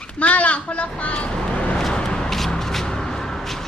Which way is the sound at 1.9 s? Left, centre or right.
Left.